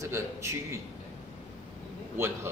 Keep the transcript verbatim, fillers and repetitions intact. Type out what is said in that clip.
这个区域吻合。